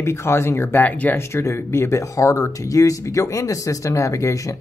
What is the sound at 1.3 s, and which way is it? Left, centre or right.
Speech, left.